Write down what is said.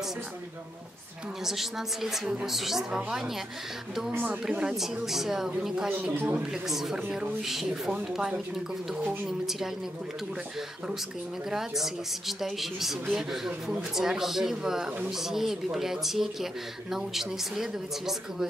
За 16 лет своего существования дом превратился в уникальный комплекс, формирующий фонд памятников духовной и материальной культуры русской эмиграции, сочетающий в себе функции архива, музея, библиотеки, научно-исследовательского.